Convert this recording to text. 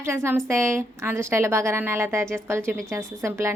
Friends నమస్తే. ఆంధ్ర స్టైల్లో బగారాన్ని ఎలా తయారు చేసుకోవాలో చూపించేస్తాను. సింపుల్.